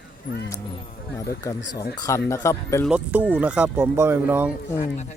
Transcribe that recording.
มาด้วยกันสองคันนะครับ เป็นรถตู้นะครับ ผมพ่อแม่พี่น้อง